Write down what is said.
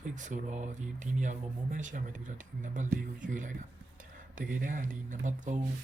Fix ဆိုတော့ဒီနေရာကို moment ရှာမယ်ပြီးတော့ဒီ number 4ကိုရွေးလိုက်တာ။တကယ်တမ်းဒီ number 3။